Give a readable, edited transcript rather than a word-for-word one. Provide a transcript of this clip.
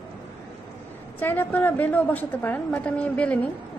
চাইলে আপনারা বেলেও বসাতে পারেন, বাট আমি বেলে নিই।